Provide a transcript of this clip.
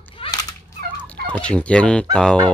Qhov tseem ceeb tau.